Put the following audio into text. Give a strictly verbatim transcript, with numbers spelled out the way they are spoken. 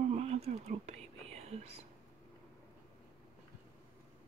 Where my other little baby is.